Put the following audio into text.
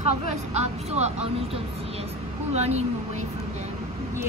Cover us up so our owners don't see us. We're running away from them.